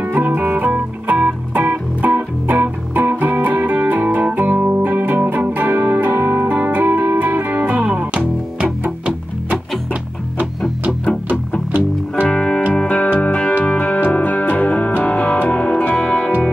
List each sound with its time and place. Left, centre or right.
0.3 s music: right
0.7 s music: right
12.3 s music: centre